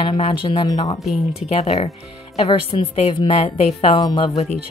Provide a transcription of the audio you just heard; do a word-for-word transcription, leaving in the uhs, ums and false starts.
Imagine them not being together. Ever since they've met, they fell in love with each